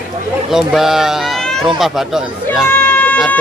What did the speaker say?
Lomba Terompah Bathok ini ya. Ada.